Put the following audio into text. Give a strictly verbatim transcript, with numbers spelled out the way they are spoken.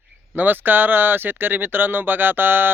नमस्कार अ, शेतकरी मित्रांनो, बघा आता.